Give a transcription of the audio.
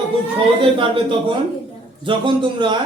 খুব সহজেই পারবে তখন যখন তোমরা।